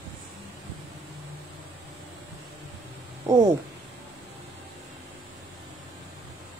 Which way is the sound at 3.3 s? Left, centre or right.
Centre.